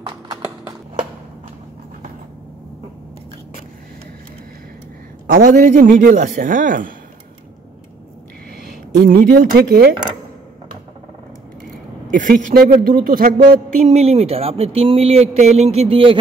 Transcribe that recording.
আমাদের এই যে নিডেল আছে, হ্যাঁ, এই নিডেল থেকে এই ফিক্সড নাইফের দূরত্ব থাকবে 3 মিলিমিটার। আপনি 3 মিলি একটা এলিঙ্কি দিয়ে।